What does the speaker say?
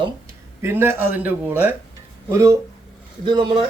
പിന്നെ അതിന്റെ കൂടെ ഒരു ഇത് നമ്മൾ.